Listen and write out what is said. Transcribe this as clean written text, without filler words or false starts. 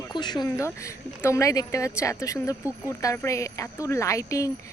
খুব সুন্দর, তোমরাই দেখতে পাচ্ছ এত সুন্দর পুকুর, তারপরে এত লাইটিং।